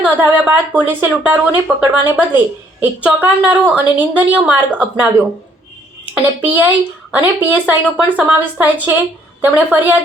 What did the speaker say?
નોંધાવ્યા બાદ પોલીસે લૂંટારુઓને પકડવાને બદલે એક ચોંકાવનારો અને નિંદનીય માર્ગ અપનાવ્યો અને પીઆઈ અને પીએસઆઈનો પણ સમાવેશ થાય છે. તેમણે ફરિયાદ.